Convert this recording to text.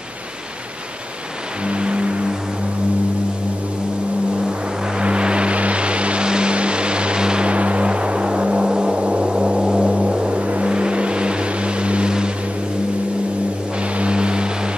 (no speech)